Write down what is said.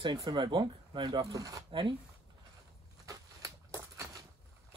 Fumé Blanc, named after Annie.